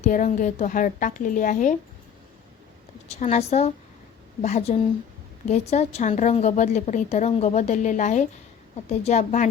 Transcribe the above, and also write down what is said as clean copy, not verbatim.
ते रंग येतो, हळद टाकलेली आहे. छान असं भाजून घ्यायचं, छान रंग बदलेपर्यंत. इथं रंग बदललेला आहे. आता ज्या भांड्यात.